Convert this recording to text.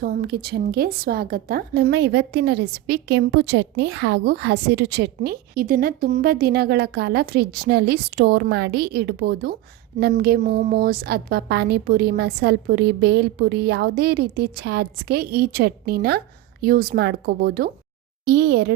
Home ಕಿಚನ್ಗೆ ಸ್ವಾಗತ. ನಮ್ಮ ಇವತ್ತಿನ ರೆಸಿಪಿ ಕೆಂಪು ಚಟ್ನಿ ಹಾಗೂ ಹಸಿರು ಚಟ್ನಿ. ಇದನ್ನು ತುಂಬ ದಿನಗಳ ಕಾಲ ಫ್ರಿಜ್ನಲ್ಲಿ ಸ್ಟೋರ್ ಮಾಡಿ ಇಡ್ಬೋದು. ನಮಗೆ ಮೋಮೋಸ್ ಅಥವಾ ಪಾನಿಪುರಿ, ಮಸಾಲೆ ಪುರಿ, ಬೇಲ್ಪುರಿ ಯಾವುದೇ ರೀತಿ ಚಾಟ್ಸ್ಗೆ ಈ ಚಟ್ನಿನ ಯೂಸ್ ಮಾಡ್ಕೋಬೋದು. ಈ ಎರಡು.